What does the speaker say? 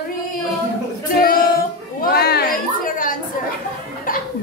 3, 2, 1. Raise your answer.